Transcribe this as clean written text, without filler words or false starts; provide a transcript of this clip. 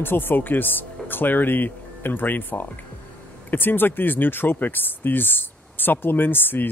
Mental focus, clarity, and brain fog. It seems like these nootropics, these supplements, these